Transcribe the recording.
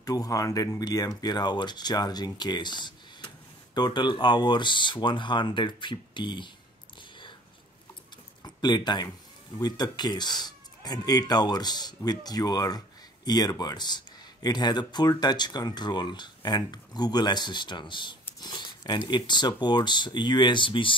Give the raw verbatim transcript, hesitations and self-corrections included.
two hundred milliampere hour charging case. Total hours one hundred fifty playtime with the case and eight hours with your earbuds. It has a full touch control and Google Assistance, and it supports U S B.